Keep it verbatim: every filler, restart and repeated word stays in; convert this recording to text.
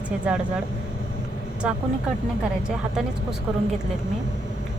जाड जाड. चाकूने कट नाही करायचे, हातानेच कुस्करून घेतलेत मी.